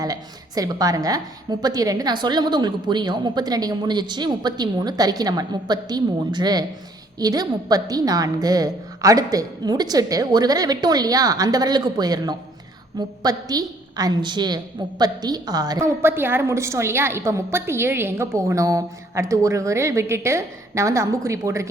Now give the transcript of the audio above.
மேலே. சரி, இப்போ பாருங்கள், 32 நான் சொல்லும் போது உங்களுக்கு புரியும். 32 இங்கே முடிஞ்சிச்சு. 33 தருக்கினம்மன் 33, இது 34. அடுத்து முடிச்சுட்டு ஒரு விரல் விட்டோம் இல்லையா, அந்த விரலுக்கு போயிடணும். 35, 36, 36 முடிச்சிட்டோம் இல்லையா. இப்போ 37 எங்கே போகணும்? அடுத்து ஒரு விரல் விட்டுட்டு நான் வந்து அம்புக்குறி போட்டிருக்கேன்.